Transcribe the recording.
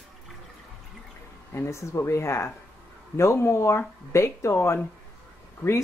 And this is what we have. No more baked on grease.